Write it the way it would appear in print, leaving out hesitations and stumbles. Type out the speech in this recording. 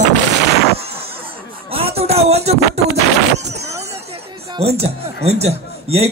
हात उठा, हुन्छ, फोटो उठा। हुन्छ, हुन्छ। यही।